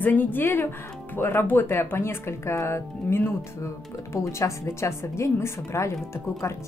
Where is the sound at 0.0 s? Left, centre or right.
Left.